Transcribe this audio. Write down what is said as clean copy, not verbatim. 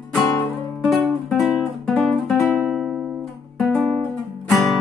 (no speech)